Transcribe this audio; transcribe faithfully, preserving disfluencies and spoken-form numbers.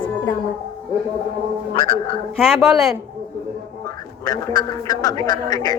এটা আমার। হ্যাঁ, বলেন। মেসেজটা দিচ্ছেন না বিকাশ থেকে?